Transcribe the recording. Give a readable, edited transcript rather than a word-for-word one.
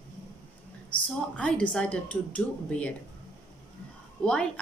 So I decided to do B.Ed. While